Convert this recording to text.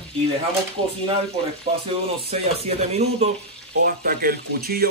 Y dejamos cocinar por espacio de unos 6 a 7 minutos o hasta que el cuchillo